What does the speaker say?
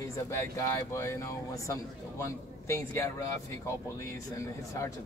He's a bad guy, but when things get rough, he call police, and it's hard to.